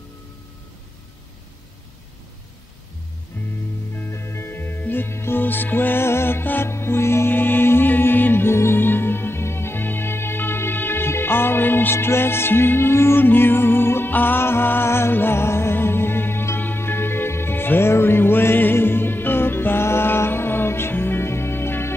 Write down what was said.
Little square that we knew, the orange dress you knew I liked, the very way about you.